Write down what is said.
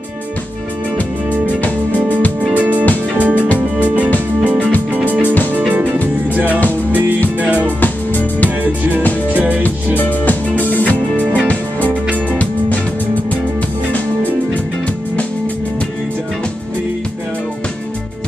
We don't need no education. We don't need no.